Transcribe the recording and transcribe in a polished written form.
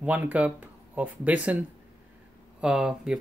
1 cup of besan. We have